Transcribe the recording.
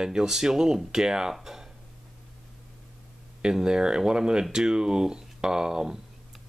And you'll see a little gap in there, and what I'm going to do,